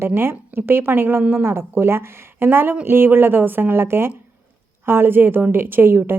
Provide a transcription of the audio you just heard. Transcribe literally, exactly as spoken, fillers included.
തന്നെ ഇപ്പോൾ ഈ പണികളൊന്നും നടക്കില്ല. എന്നാലും ലീവുള്ള ദിവസങ്ങളിലൊക്കെ ആൾ ചെയ്തുകൊണ്ട് ചെയ്യൂട്ടോ.